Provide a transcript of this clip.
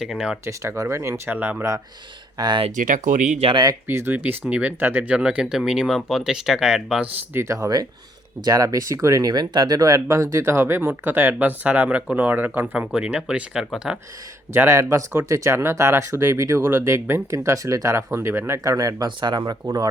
থেকে নেওয়ার চেষ্টা করবেন ইনশাল্লাহ। আমরা যেটা করি, যারা এক পিস দুই পিস নেবেন তাদের জন্য কিন্তু মিনিমাম 50 টাকা অ্যাডভান্স দিতে হবে। যারা বেশি করে নেবেন তাদেরও অ্যাডভান্স দিতে হবে। মোট কথা অ্যাডভান্স ছাড়া আমরা কোনো অর্ডার কনফার্ম করি না, পরিষ্কার কথা। যারা অ্যাডভান্স করতে চান না তারা শুধু এই ভিডিওগুলো দেখবেন, কিন্তু আসলে তারা ফোন দিবেন না, কারণ অ্যাডভান্স ছাড়া আমরা কোনো